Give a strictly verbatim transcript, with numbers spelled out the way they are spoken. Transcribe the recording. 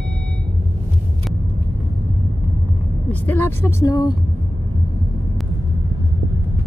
We still have some snow.